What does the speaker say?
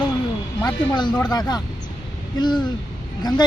ಮಾಧ್ಯಮಗಳಲ್ಲಿ ನೋಡಿದಾಗ ಇಲ್ಲಿ ಗಂಗಾ.